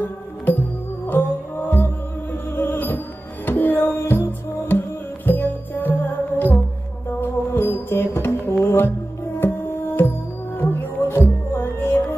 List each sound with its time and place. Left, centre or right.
0.0 s music: left
7.2 s music: left